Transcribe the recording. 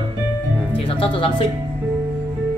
Chỉ sản xuất cho Giáng sinh.